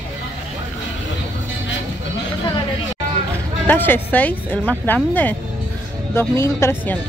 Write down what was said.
Talle 6, el más grande, 2300.